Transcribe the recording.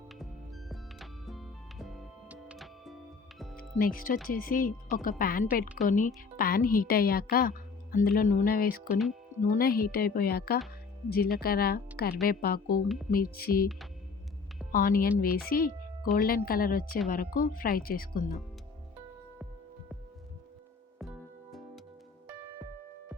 Next వచ్చేసి ఒక pan పెట్టుకొని ప్యాన్ హీట్ అయ్యాక అందులో నూనె వేసుకొని, నూనె హీట్ అయిపోయాక జీలకర్ర, కరివేపాకు, మిర్చి, ఆనియన్ వేసి గోల్డెన్ కలర్ వచ్చే వరకు ఫ్రై చేసుకుందాం.